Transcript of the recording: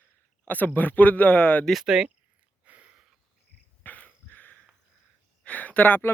असं भरपूर दिसतंय. तर आपला.